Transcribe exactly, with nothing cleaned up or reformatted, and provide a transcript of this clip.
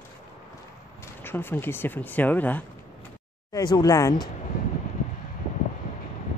I'm trying to find, see if I can see over there. There's all land.